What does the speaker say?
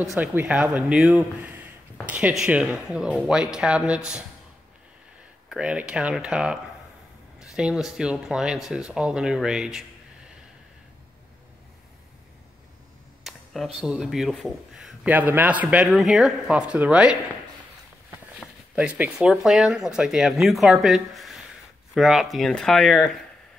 Looks like we have a new kitchen, little white cabinets, granite countertop, stainless steel appliances, all the new rage. Absolutely beautiful. We have the master bedroom here off to the right. Nice big floor plan. Looks like they have new carpet throughout the entire